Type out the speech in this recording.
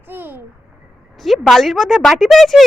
কি বালির মধ্যে বাটি পেয়েছিস?